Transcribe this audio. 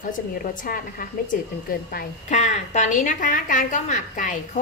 เขาจะมีรสชาตินะคะ ไม่จืดจนเกินไปค่ะ ตอนนี้นะคะการก็หมักไก่